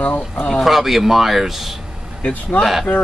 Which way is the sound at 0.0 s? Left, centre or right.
Left.